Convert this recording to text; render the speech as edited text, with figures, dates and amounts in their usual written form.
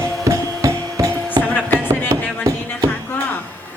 สำหรับการแสดงในวันนี้นะคะก็